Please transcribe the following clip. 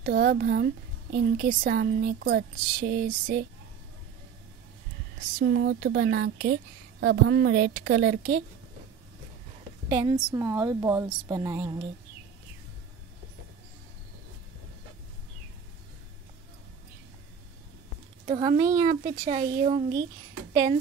तो अब हम इनके सामने को अच्छे से स्मूथ बना के अब हम रेड कलर के 10 स्मॉल बॉल्स बनाएंगे। तो हमें यहाँ पे चाहिए होंगी 10।